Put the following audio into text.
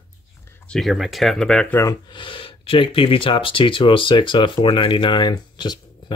So you hear my cat in the background. Jake Peavy Topps T206 out of 499. Just